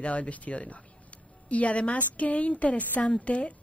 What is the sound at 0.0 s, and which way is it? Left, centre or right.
Speech, left.